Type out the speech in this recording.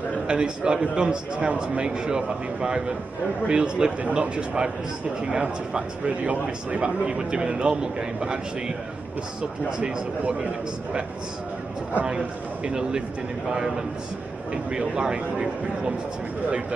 And it's like we've gone to town to make sure that the environment feels lived in, not just by sticking artifacts really obviously that you would do in a normal game, but actually the subtleties of what you'd expect to find in a lived-in environment in real life. We've wanted to include.